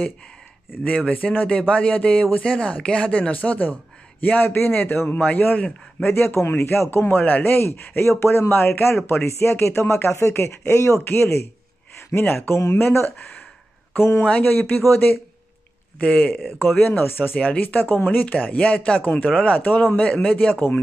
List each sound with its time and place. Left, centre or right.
0.8 s speech: left
5.1 s a man's voice: left
6.0 s speech: left
7.6 s speech: left
12.1 s speech: left
13.9 s speech: left
14.4 s speech: left
14.8 s speech: left
16.0 s speech: left
16.4 s speech: left
17.4 s speech: left
19.6 s a man's voice: left
20.0 s speech: left